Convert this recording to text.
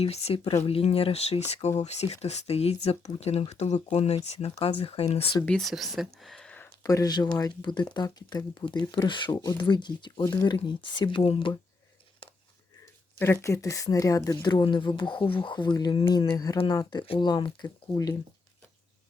Правління рашистського, всі, хто стоїть за Путіним, хто виконує ці накази, хай на собі це все переживають. Буде так і так буде. І прошу, одведіть, одверніть ці бомби, ракети, снаряди, дрони, вибухову хвилю, міни, гранати, уламки, кулі.